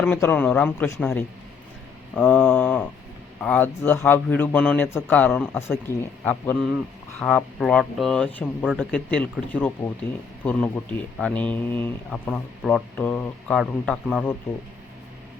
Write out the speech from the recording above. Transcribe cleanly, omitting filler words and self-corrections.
मित्रांनो, रामकृष्ण हरी. आज हा व्हिडिओ बनवण्याचं कारण असं की आपण हा प्लॉट 100% तेलकटची रोपं होती पूर्ण गोटी आणि आपण हा प्लॉट काढून टाकणार होतो.